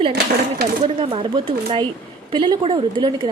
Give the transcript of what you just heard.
కూడా మీకు అనుగుణంగా మారబోతూ ఉన్నాయి. పిల్లలు కూడా వృద్ధిలోనికి.